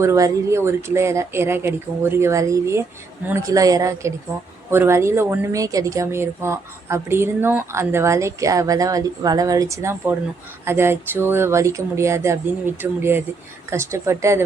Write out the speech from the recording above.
ஒரு வலையிலேயே 1 கிலோ எறா கிடைக்கும். ஒரு வலையிலேயே 3 கிலோ எறா கிடைக்கும். ஒரு வலையில் ஒன்றுமே கிடைக்காம இருக்கும். அப்படி இருந்தும் அந்த வலைக்கு வலை வலிச்சு தான் போடணும். அதை அச்சோ வலிக்க முடியாது அப்படின்னு விட்டுற முடியாது. கஷ்டப்பட்டு அதை.